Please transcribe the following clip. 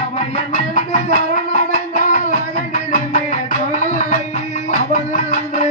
அபயமென்று சரணடைந்தால் அகன்றிடுமே தொல்லை. அவனின்று.